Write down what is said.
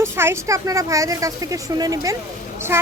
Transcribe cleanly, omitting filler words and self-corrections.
সাইজটা আপনারা ভাইয়াদের কাছ থেকে শুনে নেবেন।